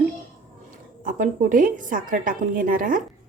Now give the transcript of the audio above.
आपण पुढे साखर टाकून घेणार आहात.